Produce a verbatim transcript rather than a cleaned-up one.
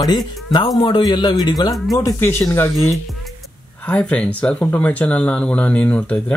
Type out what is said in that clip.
ಮಾಡಿ ನಾವು ಮಾಡೋ ಎಲ್ಲ ವಿಡಿಯೋಗಳ ನೋಟಿಫಿಕೇಶನ್ಗಾಗಿ. Hi friends, welcome to my channel. ನಾನು ಗುಣ, ನೀವು ನೋಡ್ತಾ ಇದ್ದೀರಾ.